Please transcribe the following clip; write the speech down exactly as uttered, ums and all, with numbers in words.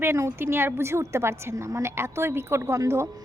তিনি আর বুঝে উঠতে পারছেন না, মানে এতই বিকট গন্ধ।